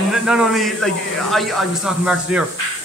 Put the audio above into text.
Not only, like, I was talking to Mark there.